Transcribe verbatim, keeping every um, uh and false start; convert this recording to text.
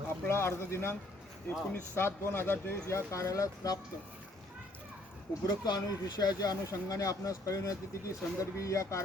आपला अर्ज दिनांक एकोणीस सात दोन हजार चोवीस या कार्यालयात प्राप्त. उपरोक्त अनु विषयाच्या अनुषंगाने आपणास कळविण्यात येते की संदर्भी या कार्य.